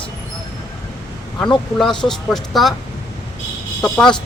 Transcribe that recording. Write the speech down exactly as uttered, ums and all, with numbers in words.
આનો ખુલાસો સ્પષ્ટતા તપાસ.